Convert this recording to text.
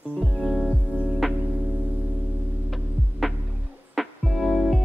(no speech)